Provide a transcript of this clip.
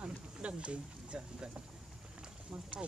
ដឹងទេមក។